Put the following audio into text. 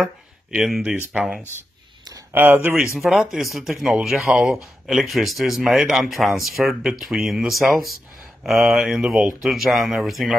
In these panels. The reason for that is the technology, how electricity is made and transferred between the cells, in the voltage and everything like.